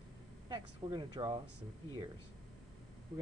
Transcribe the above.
Next, we're going to draw some ears. We're